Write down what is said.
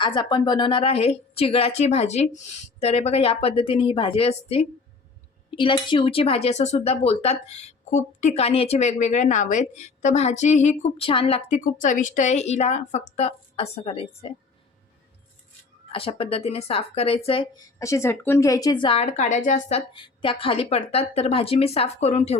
आज आपण बनवणार आहे चिगळाची भाजी. तर हे बघा, या पद्धतीने ही भाजी असते. हिला चिवची भाजी असं सुद्धा बोलतात. खूप ठिकाणी याचे वेगवेगळे नाव आहेत. तर भाजी ही खूप छान लागते, खूप चविष्ट आहे. हिला फक्त असं करायचं आहे, अशा पद्धतीने साफ करायचं आहे. अशी झटकून घ्यायची. जाड काड्या ज्या असतात त्या खाली पडतात. तर भाजी मी साफ करून ठेवली.